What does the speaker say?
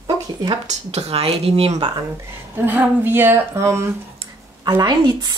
Okay, ihr habt drei, die nehmen wir an. Dann haben wir allein die